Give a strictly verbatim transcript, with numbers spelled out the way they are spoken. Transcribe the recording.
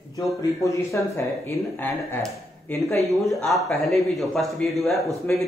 जो प्रीपोजिशंस है in and eight, इनका यूज आप पहले भी जो फर्स्ट वीडियो है उसमें भी।